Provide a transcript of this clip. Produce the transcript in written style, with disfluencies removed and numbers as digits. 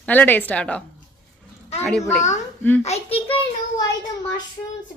നല്ല ടേസ്റ്റാ കേട്ടോ, അടിപൊളി. Mom, I think I know why the mushrooms.